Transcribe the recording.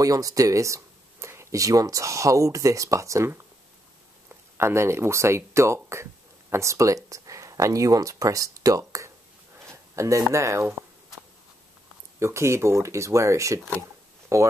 What you want to do is you want to hold this button, and then it will say dock and split, and you want to press dock, and then now your keyboard is where it should be, or